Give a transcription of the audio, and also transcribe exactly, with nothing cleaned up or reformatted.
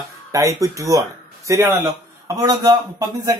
Type two ആണ്. ശരിയാണല്ലോ. അപ്പൊ ഇവിടെ നോക്കുക, മുപ്പത്തഞ്ച്.